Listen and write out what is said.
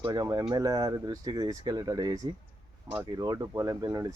కొంచెం ఎమ్మెల్యే గారి దృష్టికి తీసుకెళ్ళేటట్టు చేసి మాకు ఈ రోడ్డు పోలంపల్లి నుండి.